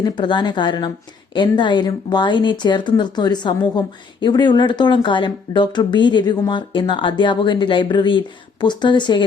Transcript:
പ്രധാന കാരണം. എന്തായാലും വായനയെ ചേർത്ത് നിർത്തുന്ന ഒരു സമൂഹം ഇവിടെയുള്ളിടത്തോളം കാലം ഡോക്ടർ ബി രവികുമാർ എന്ന അധ്യാപകന്റെ ലൈബ്രറിയിൽ പുസ്തക ശേഖരം.